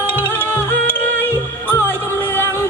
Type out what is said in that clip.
ยโอ้ยจำเลือง